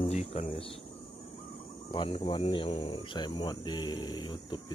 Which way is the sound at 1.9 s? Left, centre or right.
Left.